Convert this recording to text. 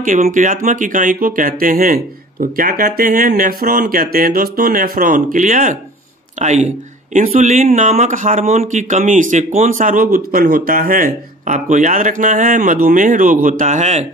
एवं क्रियात्मक इकाई को कहते हैं। तो क्या कहते हैं? नेफ्रॉन कहते हैं दोस्तों, नेफ्रॉन। क्लियर। आइए, इंसुलिन नामक हार्मोन की कमी से कौन सा रोग उत्पन्न होता है? आपको याद रखना है, मधुमेह रोग होता है।